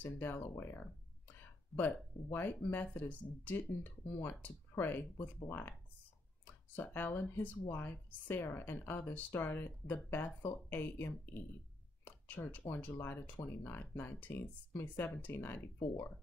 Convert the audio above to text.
In Delaware. But white Methodists didn't want to pray with blacks. So Allen, his wife, Sarah, and others started the Bethel AME Church on July the 29th, 1794.